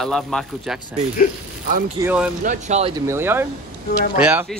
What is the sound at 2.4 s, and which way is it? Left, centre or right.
Speech, right.